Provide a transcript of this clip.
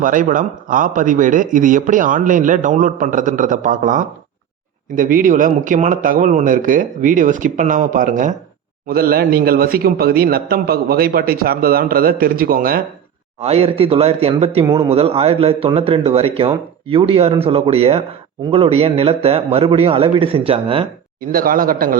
வரைபடம் ஆ பதிவேடு இது எப்படி ஆன்லைனில் டவுன்லோட் பண்ணுறதுன்றதை பார்க்கலாம். இந்த வீடியோவில் முக்கியமான தகவல் ஒன்று இருக்குது, வீடியோவை ஸ்கிப் பண்ணாமல் பாருங்கள். முதல்ல நீங்கள் வசிக்கும் பகுதி நத்தம் வகைப்பாட்டை சார்ந்ததான்றதை தெரிஞ்சுக்கோங்க. 1983 முதல் 1992 வரைக்கும் யூடிஆர்னு சொல்லக்கூடிய உங்களுடைய நிலத்தை மறுபடியும் அளவீடு செஞ்சாங்க. இந்த காலகட்டங்களில்.